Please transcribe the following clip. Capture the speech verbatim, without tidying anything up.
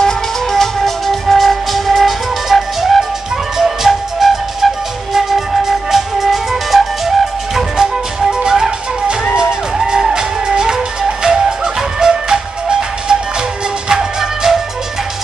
(no speech)